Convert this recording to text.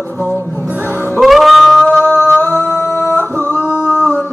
Home. Oh, who